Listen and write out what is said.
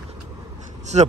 This is a